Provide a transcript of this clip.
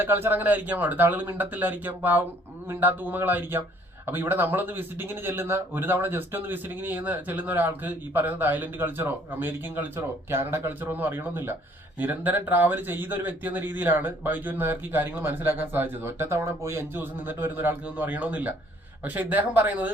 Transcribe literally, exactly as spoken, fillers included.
Culture അങ്ങനെ ആയിരിക്കാം, അവിടുത്തെ ആളുകൾ മിണ്ടത്തില്ലായിരിക്കാം, പാവം മിണ്ടാത്ത ഊമകളായിരിക്കാം. അപ്പൊ ഇവിടെ നമ്മളൊന്ന് വിസിറ്റിങ്ങിന് ചെല്ലുന്ന ഒരു തവണ ജസ്റ്റ് ഒന്ന് വിസിറ്റിങ്ങിന് ചെയ്യുന്ന ചെല്ലുന്ന ഒരാൾക്ക് ഈ പറയുന്ന തായ്ലൻഡ് കൾച്ചറോ അമേരിക്കൻ കൾച്ചറോ കാനഡ കൾച്ചറോ ഒന്നും അറിയണമെന്നില്ല. നിരന്തരം ട്രാവൽ ചെയ്ത ഒരു വ്യക്തി എന്ന രീതിയിലാണ് ബൈജു നായർക്ക് ഈ കാര്യങ്ങൾ മനസ്സിലാക്കാൻ സാധിച്ചത്. ഒറ്റ തവണ പോയി അഞ്ചു ദിവസം നിന്നിട്ട് വരുന്ന ഒരാൾക്ക് ഇതൊന്നും അറിയണമെന്നില്ല. പക്ഷെ ഇദ്ദേഹം പറയുന്നത്.